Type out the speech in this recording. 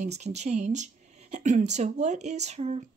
Things can change. So what is her